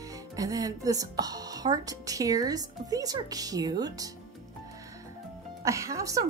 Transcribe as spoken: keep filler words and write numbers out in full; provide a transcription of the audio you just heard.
And then this heart tears, these are cute. I have some